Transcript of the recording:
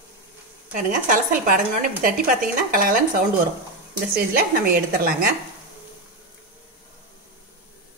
பாருங்க, சலசலப்பு அடங்கினோடனே இப்படி தட்டி பார்த்தீங்கன்னா கலகலன்னு சவுண்டு வரும். இந்த ஸ்டேஜில் நம்ம எடுத்துடலாங்க.